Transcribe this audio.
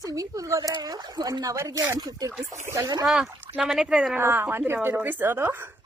Swimming ಪೂಲ್ಗೆ ಹೋದ್ರೆ one ಅವರ್ಗೆ 150 rupees ಅಲ್ವಾ? ಹಾ, ನಮ್ಮ ಮನೆ ಹತ್ರ ಇದೆ, ನಾನು 150 ರುಪೀಸ್ ಅದು.